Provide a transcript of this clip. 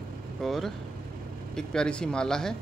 और एक प्यारी सी माला है।